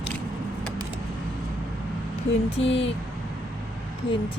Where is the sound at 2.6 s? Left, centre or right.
Left.